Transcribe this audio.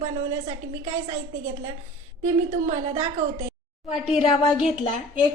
बनवण्यासाठी मी काय साहित्य घेतलं ते मी तुम्हाला दाखवते. वाटी रवा घेतला, एक.